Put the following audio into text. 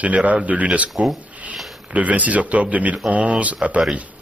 Général de l'UNESCO le 26 octobre 2011 à Paris.